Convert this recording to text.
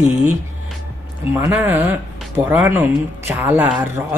మన పురాణం చాలా.